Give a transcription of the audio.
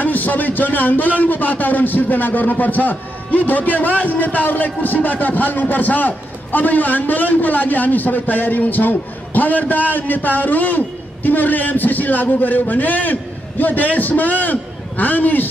हामी सबै जनआन्दोलनको वातावरण सिर्जना गर्नुपर्छ। यी धोकेबाज नेताहरूलाई कुर्सीबाट फाल्नुपर्छ। अब यो आन्दोलनको लागि हामी सबै तयारी हुन्छौँ। खबरदार नेताहरू, तिमीहरूले एमसीसी लागू गर्यौ भने यो देशमा हामी।